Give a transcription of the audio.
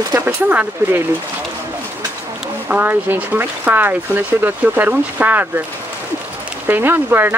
Eu fiquei apaixonada por ele. Ai, gente, como é que faz? Quando eu chego aqui, eu quero um de cada. Tem nem onde guardar.